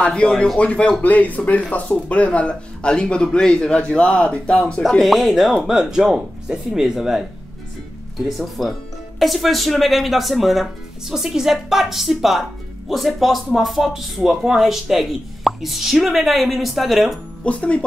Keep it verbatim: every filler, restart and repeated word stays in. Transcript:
Ali onde, onde vai o blazer, o blazer tá sobrando a, a língua do blazer lá de lado e tal, não sei o quê. Tá bem, não, mano, John, você é firmeza, velho. Você queria ser um fã. Esse foi o Estilo M H M da semana. Se você quiser participar, você posta uma foto sua com a hashtag Estilo M H M no Instagram. Você também pode.